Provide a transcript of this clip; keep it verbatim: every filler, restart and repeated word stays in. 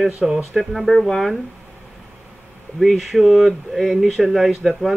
So step number one, we should initialize that one.